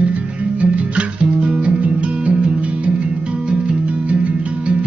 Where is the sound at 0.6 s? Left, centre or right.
Right.